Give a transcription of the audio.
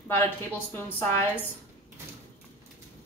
About a tablespoon size.